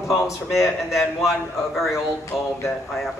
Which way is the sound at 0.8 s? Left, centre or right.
Centre.